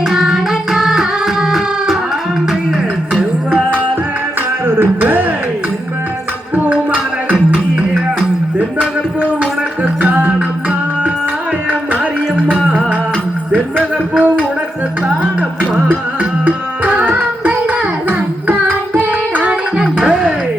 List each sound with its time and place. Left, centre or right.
0.1 s music: centre
4.6 s music: right
6.7 s music: right
9.8 s music: right
14.1 s a sound: right
16.5 s tabla: right
18.9 s music: right
19.7 s music: centre